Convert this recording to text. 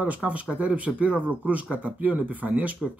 Αεροσκάφος κατέρριψε πύραυλο κρούζ κατά πλοίων επιφανείας που.